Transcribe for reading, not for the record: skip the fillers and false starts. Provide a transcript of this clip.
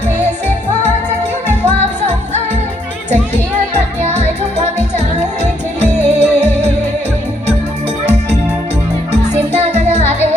มีสิทธิ์พอจะเขียนในความสุข จะเขียนบรรยายทุกความในใจที่มี10หน้ากระดาษ